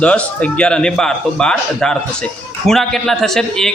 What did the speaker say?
10, 11 અને 12, તો 12 ધાર થશે. ખૂણા કેટલા થશે? એક.